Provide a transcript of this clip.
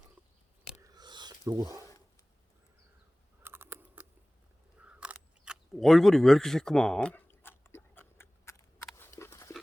요거 얼굴이 왜 이렇게 새크마?